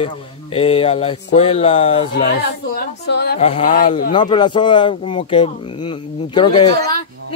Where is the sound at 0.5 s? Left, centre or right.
Centre.